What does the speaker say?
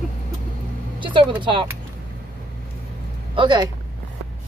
Just over the top. Okay.